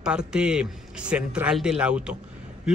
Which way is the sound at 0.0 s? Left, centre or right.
Centre.